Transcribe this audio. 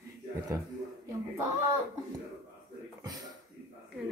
Gitu. Yang buka.